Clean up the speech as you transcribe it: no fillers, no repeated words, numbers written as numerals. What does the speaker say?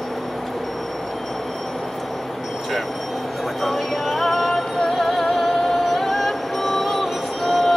Cioè.